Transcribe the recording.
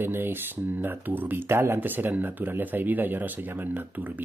Tenéis Naturvital, antes eran Naturaleza y Vida y ahora se llaman Naturvital.